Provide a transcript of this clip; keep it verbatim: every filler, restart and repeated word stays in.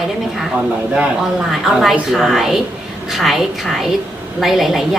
ได้ไหมคะ ออนไลน์ได้ ออนไลน์ออนไลน์ขายขายขายหลาย ๆ อย่าง